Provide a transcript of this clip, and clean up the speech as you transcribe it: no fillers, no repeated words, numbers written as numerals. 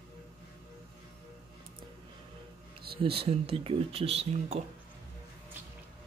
68 5.